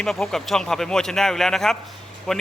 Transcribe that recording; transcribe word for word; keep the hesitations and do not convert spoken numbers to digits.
มาพบกับช่องพาไปมั่ว Channel อีกแล้วนะครับ วัน